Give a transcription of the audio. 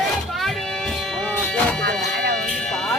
பாடு.